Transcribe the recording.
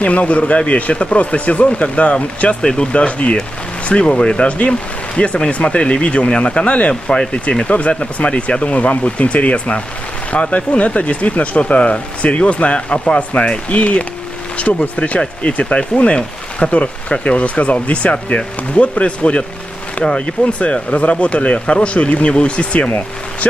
Немного другая вещь. Это просто сезон, когда часто идут дожди, сливовые дожди. Если вы не смотрели видео у меня на канале по этой теме, то обязательно посмотрите, я думаю, вам будет интересно. А тайфун — это действительно что-то серьезное, опасное. И чтобы встречать эти тайфуны, которых, как я уже сказал, десятки в год происходят, японцы разработали хорошую ливневую систему.